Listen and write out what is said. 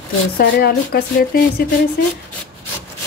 तो सारे आलू कस लेते हैं इसी तरह से।